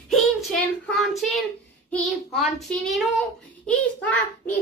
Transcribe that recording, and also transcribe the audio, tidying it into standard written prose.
Hin Chin Han Chin Hin Han Chin Inu. Isa.